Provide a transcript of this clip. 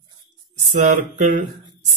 Circle.